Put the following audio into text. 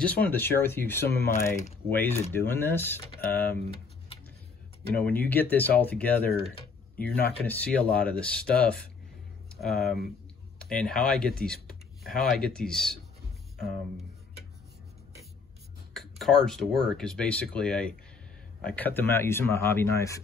Just wanted to share with you some of my ways of doing this. You know, when you get this all together, you're not going to see a lot of this stuff. And how I get these cards to work is basically I cut them out using my hobby knife.